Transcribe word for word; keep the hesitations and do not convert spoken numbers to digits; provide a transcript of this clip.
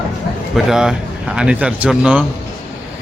ওটা আনিতার জন্য।